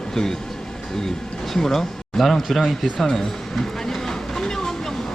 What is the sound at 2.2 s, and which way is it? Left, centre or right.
Speech, centre.